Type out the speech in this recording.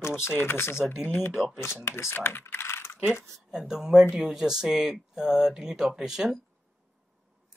To say this is a delete operation this time. Okay, and the moment you just say delete operation,